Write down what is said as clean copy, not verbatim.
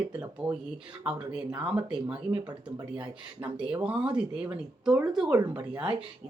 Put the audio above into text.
போய் அவருடைய நாமத்தை மகிமைப்படுத்தும்படியாய், நம் தேவாதி தேவனை தொழுது கொள்ளும்படியாய்.